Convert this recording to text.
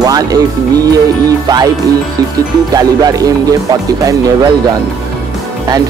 1 XBAE 5-inch 62 caliber Mk45 naval gun and